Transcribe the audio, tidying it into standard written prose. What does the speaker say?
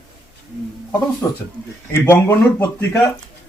কথা বুঝতে পারছেন? এই বঙ্গনূর পত্রিকা।